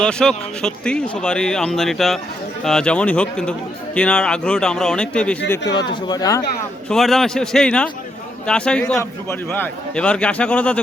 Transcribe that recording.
দর্শক, সত্যি সুপারি আমদানিটা যেমনই হোক, কিন্তু কেনার আগ্রহটা আমরা অনেকটাই বেশি দেখতে পাচ্ছি সুপারি। হ্যাঁ, সুপারির দাম সেই না? তা আশা কি সুপারি ভাই। এবার কি আশা করা যাচ্ছে?